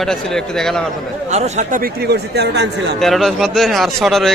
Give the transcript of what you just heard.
কয়টা ছিল একটু দেখালাম আপনাদের। আরো 7টা বিক্রি করছি, 13টা আনছিলাম। 13টার মধ্যে আর 6টা রয়ে।